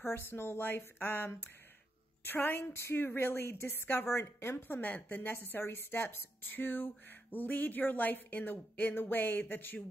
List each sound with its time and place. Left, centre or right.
0.0 s a woman's voice: left